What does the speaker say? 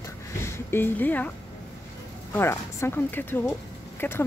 Et il est à voilà, 54,99 €.